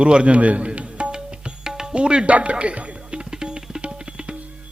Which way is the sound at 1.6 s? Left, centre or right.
Centre.